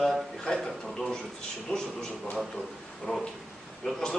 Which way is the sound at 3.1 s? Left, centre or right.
Left.